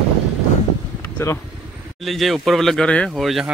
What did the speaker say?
चलो लीजिए, ऊपर वाला घर है और यहाँ।